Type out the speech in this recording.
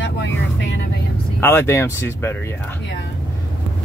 That why you're a fan of AMC? I like the AMCs better, yeah. Yeah.